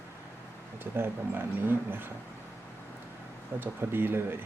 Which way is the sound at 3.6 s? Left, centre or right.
Right.